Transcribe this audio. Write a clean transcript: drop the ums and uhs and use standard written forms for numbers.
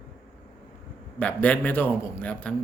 แบบ death metal ของผมนะครับทั้ง